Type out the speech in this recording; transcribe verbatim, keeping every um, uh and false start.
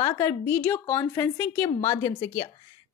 कर video conferencing के माध्यम से किया।